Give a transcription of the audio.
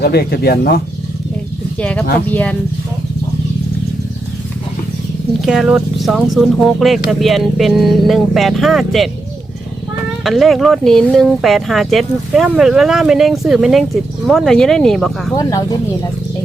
กับเลขทะเบียนเนาะ เลขกุญแจกับทะเบียน แค่รถ206เลขทะเบียนเป็น1857อันเลขรถนี้1857เวลาแม่เน่งซื้อแม่เน่งจิตม่อนอะไรอยู่ในนี่บ่ค่ะ วนเอาอยู่นี่ล่ะ